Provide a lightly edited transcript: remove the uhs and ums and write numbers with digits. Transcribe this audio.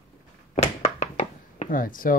Alright, so